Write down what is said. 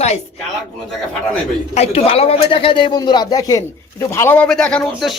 Size. Colour কোনো জায়গায় ফাটা নাই ভাই। একটু ভালোভাবে দেখাই দেয় বন্ধুরা, দেখেন একটু ভালোভাবে দেখানোর উদ্দেশ্য।